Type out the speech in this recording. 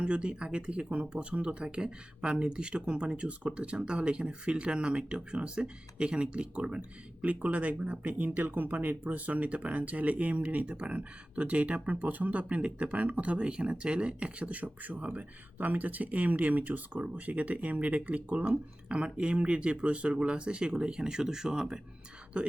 যদি আগে থেকে কোনো পছন্দ থাকে বা নির্দিষ্ট কোম্পানি চুজ করতে চান, তাহলে এখানে ফিল্টার নামে একটি অপশন আছে, এখানে ক্লিক করবেন। ক্লিক করলে দেখবেন আপনি ইন্টেল কোম্পানির প্রসেসর নিতে পারেন, চাইলে এএমডি নিতে পারেন। তো যেটা আপনার পছন্দ আপনি দেখতে পারেন, অথবা এখানে চাইলে একসাথে সব শো হবে। তো আমি চাচ্ছি এএমডি আমি চুজ করব, সেক্ষেত্রে এএমডিতে ক্লিক করলাম, আমার এএমডির যে প্রসেসরগুলো আছে সেগুলো এখানে শুধু শো হবে। তো।